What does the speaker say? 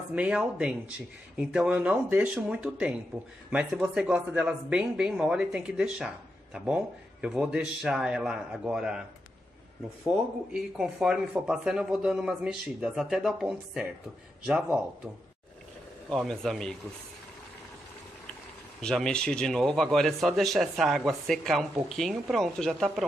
Meio al dente. Então eu não deixo muito tempo. Mas se você gosta delas bem, bem mole, tem que deixar, tá bom? Eu vou deixar ela agora no fogo e conforme for passando eu vou dando umas mexidas até dar o ponto certo. Já volto. Ó, meus amigos, já mexi de novo. Agora é só deixar essa água secar um pouquinho, pronto, já tá pronto.